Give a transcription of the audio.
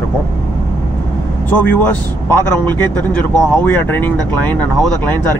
இருக்கும். So viewers, பார்க்குறவங்களுக்கே தெரிஞ்சிருக்கும் how we are training the client and how the clients are.